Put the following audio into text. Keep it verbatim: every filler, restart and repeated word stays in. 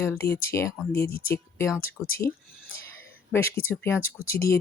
তেল দিয়েছি, এখন দিয়ে দিচ্ছি পেঁয়াজ কুচি। বেশ কিছু পেঁয়াজ কুচি দিয়ে।